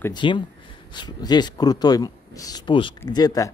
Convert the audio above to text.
Gym. Здесь крутой спуск где-то.